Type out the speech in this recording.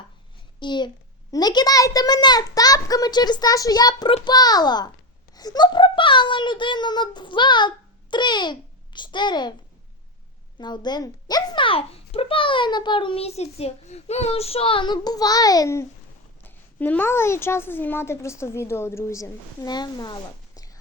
І не кидайте мене тапками через те, що я пропала. Ну, пропала людина на 2, 3, 4, на один. Я не знаю, пропала я на пару місяців. Ну що, ну буває. Не мала я часу знімати просто відео, друзі. Не мала.